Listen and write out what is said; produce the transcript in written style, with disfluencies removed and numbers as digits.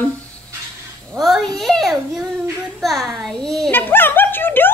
Oh yeah, give him goodbye. Yeah. Now, Brom, what you